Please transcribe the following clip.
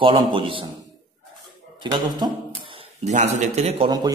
Column position. ठीक है दोस्तों, ध्यान से देखते रहिए कॉलम पोजीशन।